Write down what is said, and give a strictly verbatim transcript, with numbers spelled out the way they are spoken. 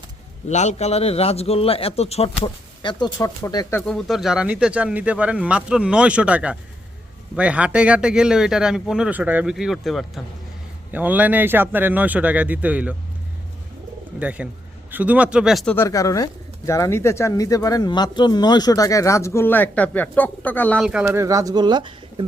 লাল কালারের রাজগোল্লা, এত ছটফট এত ছটফটে একটা কবুতর, যারা নিতে চান নিতে পারেন মাত্র নয়শো টাকা। ভাই হাটে ঘাটে গেলেও এটারে আমি পনেরোশো টাকা বিক্রি করতে পারতাম, অনলাইনে এসে আপনার নয়শো টাকায় দিতে হইল। দেখেন শুধুমাত্র ব্যস্ততার কারণে যারা নিতে চান নিতে পারেন মাত্র নয়শো টাকায় রাজগোল্লা একটা পেয়ার, টকটকা লাল কালারের রাজগোল্লা। কিন্তু।